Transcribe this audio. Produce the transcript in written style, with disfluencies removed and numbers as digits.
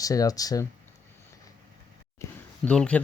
যাচ্ছে। দোলখেত।